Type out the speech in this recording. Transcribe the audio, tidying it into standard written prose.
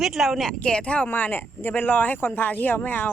วิตเราเนี่ยแก่เฒ่ามาเนี่ยจะไปรอให้คนพาเที่ยวไม่เอา